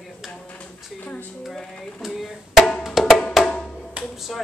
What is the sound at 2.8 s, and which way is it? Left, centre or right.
Music, centre.